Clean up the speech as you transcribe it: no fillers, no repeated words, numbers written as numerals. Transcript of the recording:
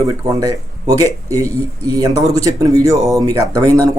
పెట్టుకోండి. ఓకే, ఈ ఎంతవరకు చెప్పిన వీడియో మీకు అర్థమైంది అనుకుంటున్నాను.